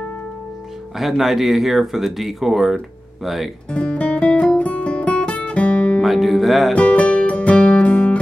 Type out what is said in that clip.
I had an idea here for the D chord, like, might do that.